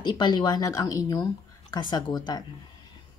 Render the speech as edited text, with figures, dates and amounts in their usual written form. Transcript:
Ipaliwanag ang inyong kasagutan.